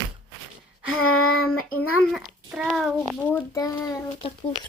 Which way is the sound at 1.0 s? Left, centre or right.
Left.